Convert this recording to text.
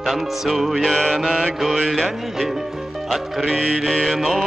Танцуя на гулянье, открыли.